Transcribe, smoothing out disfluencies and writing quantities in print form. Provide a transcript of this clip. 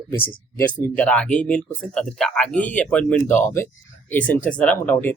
basis. That's mean যারা আগেই mail করছেন তাদেরকে আগেই অ্যাপয়েন্টমেন্ট দেওয়া হবে। এই সেন্টেন্স দ্বারা মোটামুটি।